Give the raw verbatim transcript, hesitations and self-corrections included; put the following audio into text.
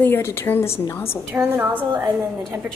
You had to turn this nozzle. Turn the nozzle and then the temperature.